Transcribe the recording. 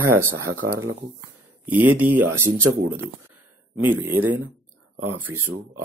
సహకారాలకు ఏదీ ఆశించకూడదు. మీరు ఏదైనా ఆఫీసు.